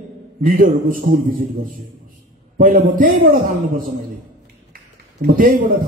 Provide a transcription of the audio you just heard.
लिडरहरूको school visit गर्छु। पहिला म त्यहीँबाट थाल्नुपर्छ, म त्यहीँबाट।